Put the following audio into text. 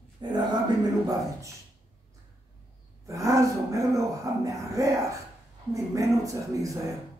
אל הרבי מלובביץ'. ואז אומר לו המארח, ממנו צריך להיזהר.